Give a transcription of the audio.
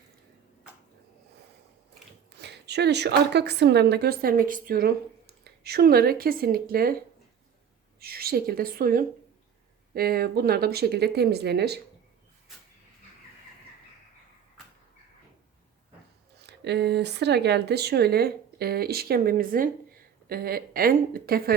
Şöyle şu arka kısımlarını da göstermek istiyorum. Şunları kesinlikle şu şekilde soyun. Bunlar da bu şekilde temizlenir. Sıra geldi şöyle işkembemizin en teferruatı.